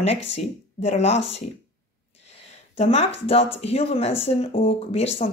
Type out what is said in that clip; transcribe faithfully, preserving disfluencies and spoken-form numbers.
Connectie, de relatie. Dat maakt dat heel veel mensen ook weerstand